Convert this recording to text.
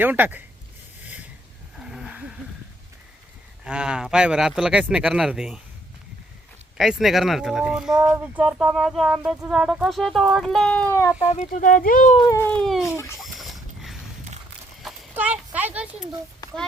देऊन टाक. हा, पाय बरं, आता तुला काहीच नाही करणार ते, काहीच नाही करणार तुला ते. न विचारता माझ्या आंब्याचे झाड कसे तोडले? आता मी तुझा जीव घेईन. काय काय करशील तू? काय?